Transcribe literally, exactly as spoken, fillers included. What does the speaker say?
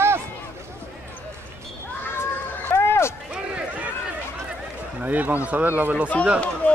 Ahí vamos a ver la velocidad.